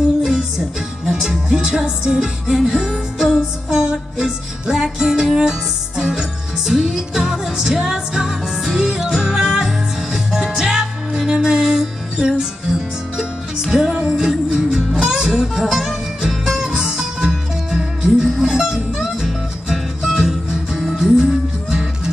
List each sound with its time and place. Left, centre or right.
0.2 s music: centre
15.4 s music: centre
16.5 s music: centre